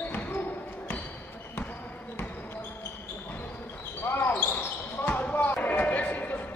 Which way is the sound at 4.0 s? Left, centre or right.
Left.